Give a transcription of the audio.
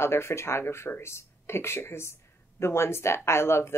Other photographers' pictures, the ones that I love the